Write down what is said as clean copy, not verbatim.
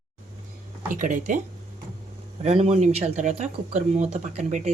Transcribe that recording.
ఇక్కడైతే 2-3 నిమిషాల తర్వాత కుక్కర్ మూత పక్కన పెట్టి.